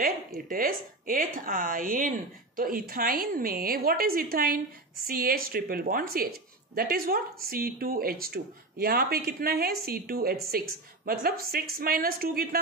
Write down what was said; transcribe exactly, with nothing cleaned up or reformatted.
It is ethyne. तो ethyne में what is ethyne? C H triple bond C H, that is what C two H two. यहाँ पे कितना है? C to H six, मतलब six minus two कितना?